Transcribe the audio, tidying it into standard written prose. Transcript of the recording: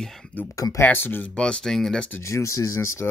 The capacitors busting, and that's the juices and stuff.